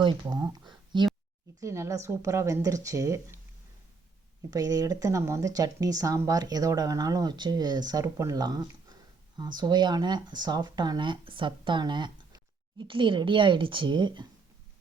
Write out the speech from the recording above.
வைப்போம். இட்லி நல்லா சூப்பராக வெந்துருச்சு. இப்போ இதை எடுத்து நம்ம வந்து சட்னி, சாம்பார் எதோட வேணாலும் வச்சு சர்வ் பண்ணலாம். சுவையான, சாஃப்டான, சத்தான இட்லி ரெடி ஆயிடுச்சு.